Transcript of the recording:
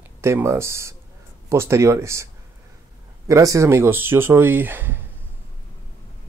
temas posteriores. Gracias, amigos. Yo soy.